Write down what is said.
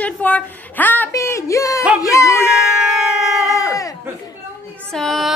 For Happy New Year! So,